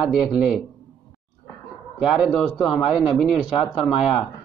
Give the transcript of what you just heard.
देख ले। प्यारे दोस्तों, हमारे नबी ने इरशाद फरमाया।